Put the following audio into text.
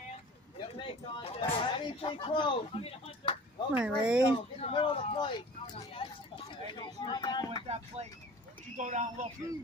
Anything close. Come on, Ray. Get in the middle of the plate. Hey, make sure you're even with that plate. Don't you go down looking.